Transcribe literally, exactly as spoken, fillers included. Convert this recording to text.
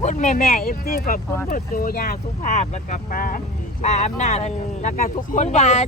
คุณแม่แม่ FC ขอบคุณพ่อโจยาสุภาพแล้วก็ป้าป้าอำนาจแล้วก็ทุกคน ครูบา